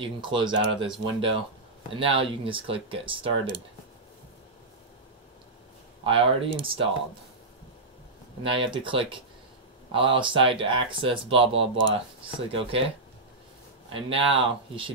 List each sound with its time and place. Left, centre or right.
0.0 s speech: centre
6.0 s speech: right
8.5 s speech: right
13.9 s speech: right